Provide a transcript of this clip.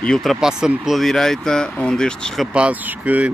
E ultrapassa-me pela direita um destes rapazes que